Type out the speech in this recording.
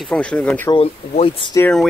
Functional control, white steering wheel.